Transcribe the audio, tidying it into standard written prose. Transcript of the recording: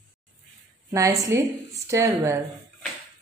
Nicely stir well.